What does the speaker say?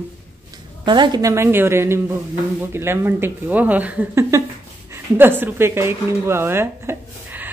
पता कितने महंगे हो रहे हैं नींबू। नींबू की लेमन टी पियो, 10 रुपए का एक नींबू आवा है।